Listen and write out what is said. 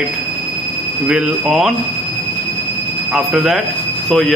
Will on after that. So